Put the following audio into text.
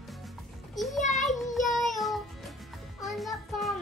E-I-E-I-O. On the farm.